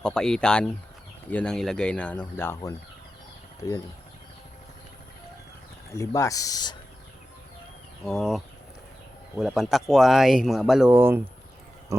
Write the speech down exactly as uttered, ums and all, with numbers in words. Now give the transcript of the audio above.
Papaitan, yun ang ilagay na ano, dahon. Ito yun. Eh. Libas. Oh. Wala pang takway, mga balong.